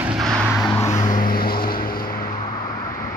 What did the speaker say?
(no speech)